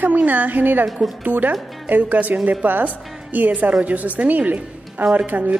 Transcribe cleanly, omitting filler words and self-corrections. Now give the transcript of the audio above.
Encaminada a generar cultura, educación de paz y desarrollo sostenible, abarcando el